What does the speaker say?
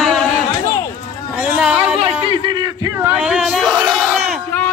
I like these idiots here. I can shut up.